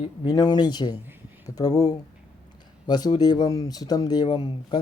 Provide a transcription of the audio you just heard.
વિનવણી છે કે પ્રભુ, વસુદેવમ સુતમ દેવમ.